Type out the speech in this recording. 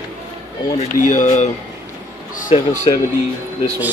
I wanted the 770, this one.